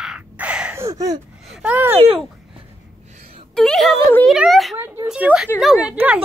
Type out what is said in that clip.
You. Do you have a leader? No, guys.